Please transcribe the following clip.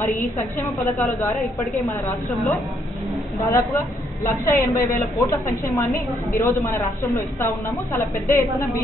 మరి ఈ సంక్షేమ పథకాల ద్వారా ఇప్పటికే మన రాష్ట్రంలో దాదాపుగా 1,80,000 కోట్ల సంక్షేమాన్ని ఈరోజు మన రాష్ట్రంలో ఇస్తా ఉన్నాము. చాలా పెద్ద ఎత్తున.